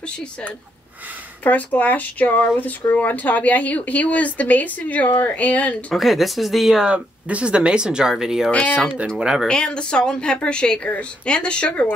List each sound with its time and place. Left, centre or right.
1.4 s speech: left
5.9 s speech: centre
6.9 s speech: right
9.5 s a woman's voice: centre